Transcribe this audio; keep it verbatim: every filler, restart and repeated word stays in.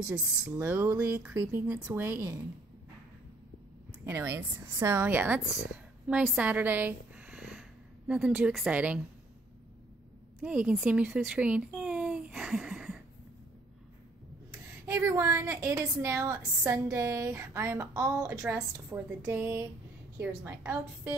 It's just slowly creeping its way in. Anyways, so yeah, that's my Saturday. Nothing too exciting. Yeah, you can see me through the screen. Hey. Hey everyone, it is now Sunday. I am all dressed for the day. Here's my outfit.